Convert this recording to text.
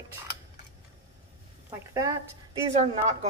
Like that. These are not going